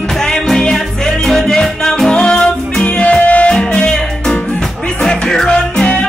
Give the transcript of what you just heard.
Time me I tell you them no more fear. Me say fi run them.